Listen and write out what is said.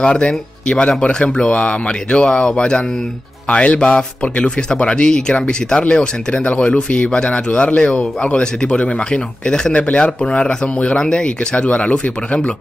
Garden y vayan, por ejemplo, a Mariejoa o vayan a Elbaf porque Luffy está por allí y quieran visitarle, o se enteren de algo de Luffy y vayan a ayudarle o algo de ese tipo, yo me imagino. Que dejen de pelear por una razón muy grande y que sea ayudar a Luffy, por ejemplo.